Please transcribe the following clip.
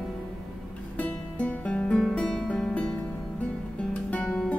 (no speech)